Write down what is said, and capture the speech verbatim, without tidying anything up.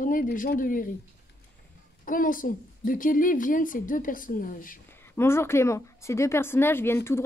De Jean de Léry. Commençons. De quel livre viennent ces deux personnages? Bonjour Clément, ces deux personnages viennent tout droit.